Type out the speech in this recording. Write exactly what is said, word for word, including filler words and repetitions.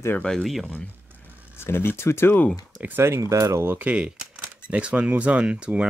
There by Leon. It's gonna be two two. Exciting battle. Okay. Next one moves on to round.